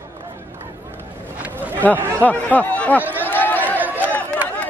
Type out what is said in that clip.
ആ ആ ആ ആ.